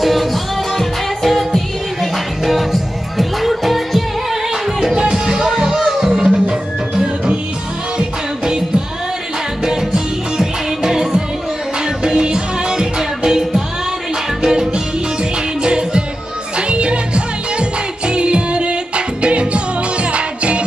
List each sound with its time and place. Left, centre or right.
0.0 s music: centre
5.1 s music: centre
8.0 s music: right